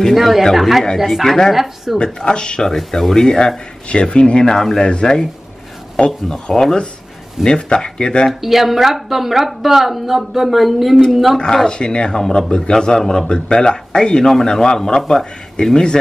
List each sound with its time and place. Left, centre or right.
0.1 s a woman's voice: centre
2.1 s speech: left
2.7 s speech: centre; by 4.5 s left
4.5 s speech: centre
6.0 s speech: left
8.3 s a woman's voice: centre
11.3 s speech: centre